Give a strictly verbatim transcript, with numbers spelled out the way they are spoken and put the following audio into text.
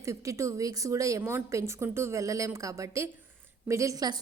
Fifty two weeks కూడా amount పెంచుకుంటూ వెళ్ళలేం కాబట్టి మిడిల్ క్లాస్.